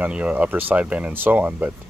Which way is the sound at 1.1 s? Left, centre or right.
Right.